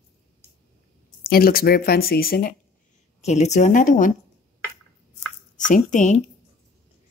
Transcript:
It looks very fancy, isn't it? Okay, let's do another one. Same thing.